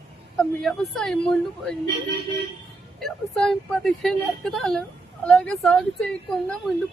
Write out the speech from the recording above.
వ్యవసాయం ఉండిపోయింది. వ్యవసాయం 15 ఎకరాలు అలాగే సాగు చేయకుండా ఉండిపోయింది.